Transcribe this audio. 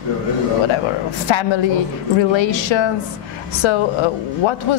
whatever, family relations. So what was